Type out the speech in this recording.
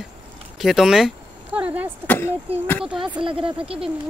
खेतों में। थोड़ा रेस्ट कर लेती हूँ। तो ऐसा लग रहा था कि भी।